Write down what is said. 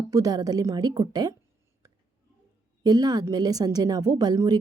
ಕಪ್ಪು ದಾರದಲ್ಲಿ ಮಾಡಿ ಕೊಟ್ಟೆ. ಎಲ್ಲ ಆದಮೇಲೆ ಸಂಜೆ ನಾವು ಬಲ್ಮುರಿ.